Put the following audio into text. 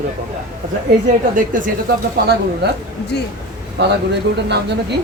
আচ্ছা, এই যে এটা দেখতেছি, এটা তো আপনার পালা গরু না? জি। পালা গরু। এই গরুটার নাম যেন কি?